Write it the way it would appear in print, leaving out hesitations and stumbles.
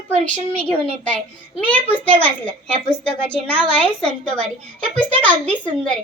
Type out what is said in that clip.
परीक्षण मी घेऊन येत आहे. मी हे पुस्तक वाचलं. ह्या पुस्तकाचे नाव आहे संतवारी. हे पुस्तक अगदी सुंदर आहे.